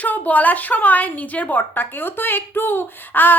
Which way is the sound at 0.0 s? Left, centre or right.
Left.